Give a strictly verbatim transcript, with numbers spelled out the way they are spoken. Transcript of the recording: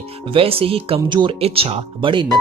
वैसे ही कमजोर इच्छा बड़े।